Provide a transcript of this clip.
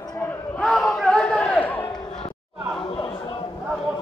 Bravo, bre, ajde!